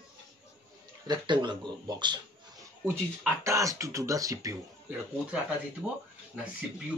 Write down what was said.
Rectangular box which is attached to the CPU. ଏଇଟା କୋଉଥିରେ attach ହେଇଥିବ ନା CPU।